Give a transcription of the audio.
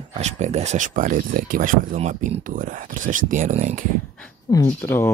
Vais pegar essas paredes aqui, vais fazer uma pintura. Trouxeste dinheiro, né? Entrou.